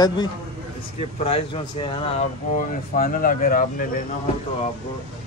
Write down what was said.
भाई इसके प्राइस जो से है ना, आपको फाइनल अगर आपने लेना हो तो आपको।